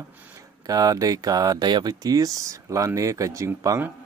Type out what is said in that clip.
Ka dei ka diabetes lane ka jingpang.